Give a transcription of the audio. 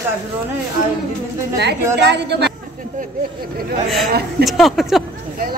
जाओ जाओ।